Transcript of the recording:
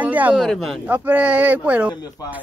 Andiamo. Oppure quello.